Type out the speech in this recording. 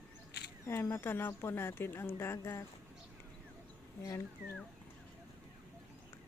Ayan, matanaw po natin ang dagat. Ayan po.